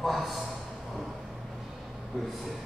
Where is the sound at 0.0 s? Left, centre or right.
Centre.